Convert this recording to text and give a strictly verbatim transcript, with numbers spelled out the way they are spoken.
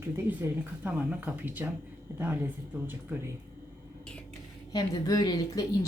Şekilde üzerini tamamen kapayacağım. Daha lezzetli olacak böreğim. Hem de böylelikle ince.